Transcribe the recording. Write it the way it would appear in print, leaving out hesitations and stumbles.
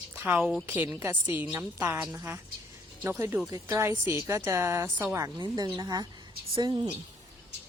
เทาเข็นกับสีน้ำตาลนะคะ นกให้ดูใกล้ๆสีก็จะสว่างนิดนึงนะคะ ซึ่ง